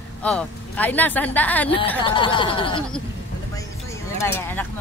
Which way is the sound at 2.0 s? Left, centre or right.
Centre.